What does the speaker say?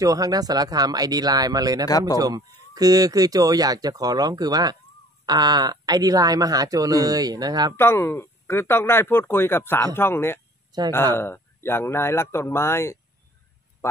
โจฮักนะสารคาม ID ไลน์มาเลยนะท่านผู้ชม คือโจอยากจะขอร้องคือว่าID ไลน์มาหาโจเลยนะครับ ต้องได้พูดคุยกับสามช่องเนี้ย ใช่ครับ อย่างนายรักต้นไม้